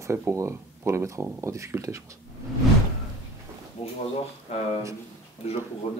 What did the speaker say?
Fait pour les mettre en difficulté, je pense. Bonjour Azor. Déjà pour revenir